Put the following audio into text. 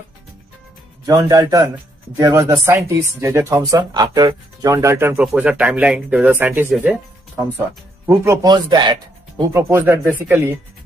John Dalton, there was the scientist J.J. Thomson. After John Dalton proposed a timeline, there was a scientist J.J. Thomson who proposed that basically